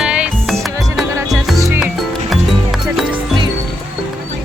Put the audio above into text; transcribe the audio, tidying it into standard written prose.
Shivajinagar Church Street, Church Street.